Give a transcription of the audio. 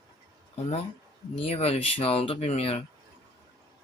Ama niye böyle bir şey oldu bilmiyorum.